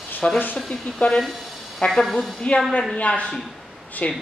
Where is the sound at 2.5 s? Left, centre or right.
Left.